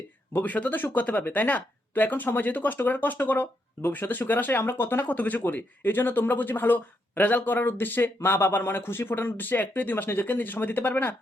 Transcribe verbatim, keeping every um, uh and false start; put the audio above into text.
ভবিষ্যতে তো সুখ করতে পারবে, তাই না? তো এখন সময় যেহেতু কষ্ট করার কষ্ট করো, ভবিষ্যতে সুখের আশায় আমরা কত না কত কিছু করি। এই জন্য তোমরা বুঝি ভালো রেজাল্ট করার উদ্দেশ্যে, মা বাবার মনে খুশি ফোটানোর উদ্দেশ্যে একটু দুই মাস নিজেকে নিজে সময় দিতে পারবে না?